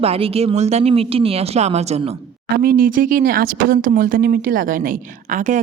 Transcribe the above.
বাড়ি গিয়ে মুলতানি মিট্টি নিয়ে আসলো আমার জন্য। আমি নিজে কিনে আজ পর্যন্ত মুলতানি মিট্টি লাগাই নাই। আগে।